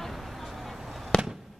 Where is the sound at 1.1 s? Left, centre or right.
Left.